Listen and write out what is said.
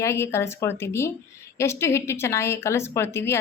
ಕಲಿಸ್ಕೊಳ್ತೀನಿ. ಎಷ್ಟು ಹಿಟ್ಟು ಚೆನ್ನಾಗಿ ಕಲಿಸ್ಕೊಳ್ತೀವಿ.